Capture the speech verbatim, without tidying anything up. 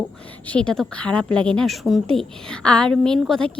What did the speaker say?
সেটা তো খারাপ লাগে না শুনতে। আর মেন কথা কি।